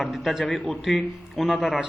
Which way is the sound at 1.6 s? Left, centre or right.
Centre.